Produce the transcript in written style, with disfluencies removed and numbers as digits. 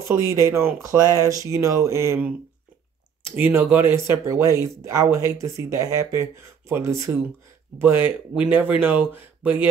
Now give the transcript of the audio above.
Hopefully they don't clash, you know, and, you know, go their separate ways. I would hate to see that happen for the two, but we never know. But yeah.